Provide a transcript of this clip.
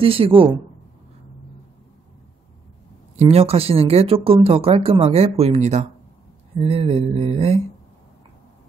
띄시고 입력하시는 게 조금 더 깔끔하게 보입니다. 1111에.